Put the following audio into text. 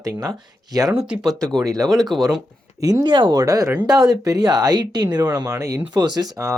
பார்த்தீங்கன்னா 210 கோடி லெவலுக்கு வரும். இந்தியாவோட ரெண்டாவது பெரிய ஐடி நிறுவனமான இன்ஃபோசிஸ்.